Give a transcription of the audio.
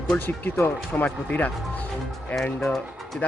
শিক্ষিত সমাজপতিরা। And.